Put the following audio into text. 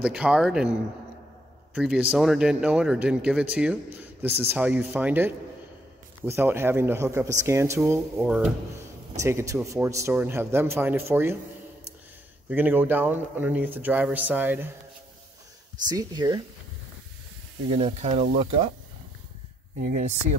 The card and previous owner didn't know it or didn't give it to you. This is how you find it without having to hook up a scan tool or take it to a Ford store and have them find it for you. You're going to go down underneath the driver's side seat here. You're going to kind of look up and you're going to see a